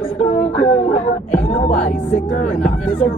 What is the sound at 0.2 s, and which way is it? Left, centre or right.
A woman's voice, left.